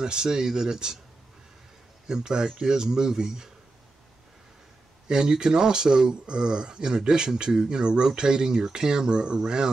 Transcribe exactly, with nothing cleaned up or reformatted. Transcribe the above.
See that it's in fact is moving. And you can also, uh, in addition to you know rotating your camera around.